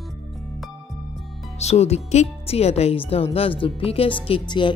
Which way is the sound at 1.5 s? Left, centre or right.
Left.